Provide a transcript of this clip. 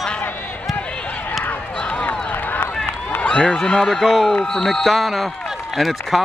Here's another goal for McDonogh, and it's